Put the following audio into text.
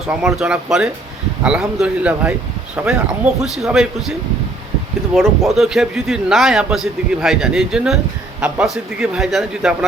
সমালোচনা করে, আলহামদুলিল্লাহ ভাই, সবাই আম্মু খুশি, সবাই খুশি। কিন্তু বড় পদক্ষেপ যদি নাই আব্বাস সিদ্দিকী ভাইজান, এই জন্য আব্বাস সিদ্দিকী ভাইজান যদি আপনার।